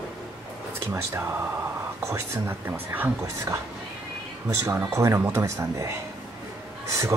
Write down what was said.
着きました。個室になってますね。半個室か。むしろこういうの求めてたんで、すご